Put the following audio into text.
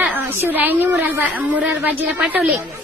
शिवरायांनी मुरारबाजीला पाठवले.